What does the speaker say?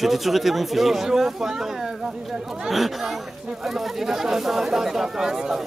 J'ai toujours été bon physique.